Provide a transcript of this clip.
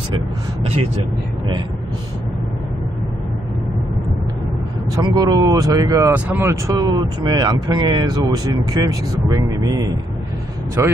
없어요. 아시겠죠? 네. 참고로 저희가 3월 초쯤에 양평에서 오신 QM6 고객님이 저희